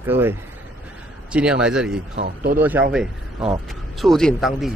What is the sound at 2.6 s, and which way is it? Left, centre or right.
Speech, centre.